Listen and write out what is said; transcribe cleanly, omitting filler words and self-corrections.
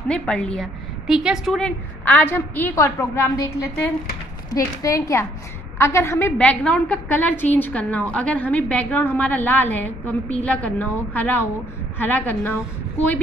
आपने पढ़ लिया। ठीक है स्टूडेंट, आज हम एक और प्रोग्राम देख लेते हैं। देखते हैं क्या, अगर हमें बैकग्राउंड का कलर चेंज करना हो, अगर हमें बैकग्राउंड हमारा लाल है तो हमें पीला करना हो, हरा हो हरा करना हो, कोई भी।